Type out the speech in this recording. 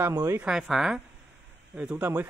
Mới khai phá.